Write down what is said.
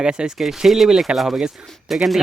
Guys আজকে সেই লেভেলে খেলা হবে গাইস। তো এখান থেকে।